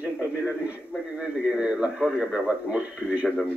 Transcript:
100.000 lire. Ma che crede che l'accordo che abbiamo fatto è molto più di 100.000.